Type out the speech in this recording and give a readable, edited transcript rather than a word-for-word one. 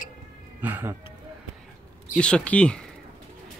Isso aqui.